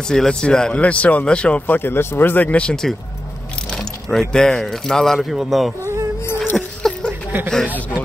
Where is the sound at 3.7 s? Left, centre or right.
Centre.